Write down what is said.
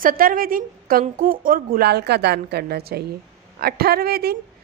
17वें दिन कंकु और गुलाल का दान करना चाहिए। 18वें दिन